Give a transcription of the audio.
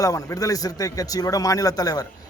விடுதலை சிறுத்தை கட்சிகளோட மாநில தலைவர்.